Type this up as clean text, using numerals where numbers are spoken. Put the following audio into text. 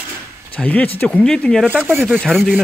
자, 이게 진짜 공중에 뜬 게 아니라 땅바닥에서 잘 움직이는.